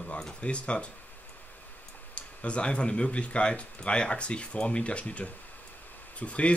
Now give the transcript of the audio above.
Gefräst hat. Das ist einfach eine Möglichkeit, dreiachsig Vorm- Hinterschnitte zu fräsen.